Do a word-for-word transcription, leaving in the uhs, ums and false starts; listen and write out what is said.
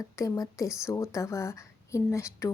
ಮತ್ತೆ ಮತ್ತೆ ಸೋತವ ಇನ್ನಷ್ಟು.